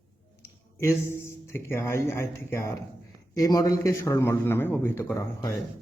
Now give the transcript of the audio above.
S থেকে I, I থেকে আর। এই মডেলকে সরল মডেল নামে অভিহিত করা হয়।